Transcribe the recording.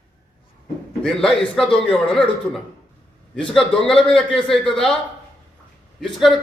దీనిలో ఇసుక దొంగ ఎవడని అడుగుతున్నా. ఇసుక దొంగల మీద కేసు అవుతుందా? ఇసుకను